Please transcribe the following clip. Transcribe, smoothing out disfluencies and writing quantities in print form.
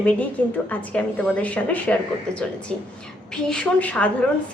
Remedy কিন্তু আজকে আমি তোমাদের সঙ্গে শেয়ার করতে চলেছি। ভীষণ সাধারণ।